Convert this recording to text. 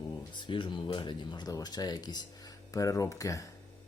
У свіжому вигляді, можливо, ще якісь переробки.